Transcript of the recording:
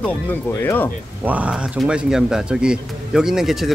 없는 거예요? 와, 정말 신기합니다. 저기 여기 있는 개체들.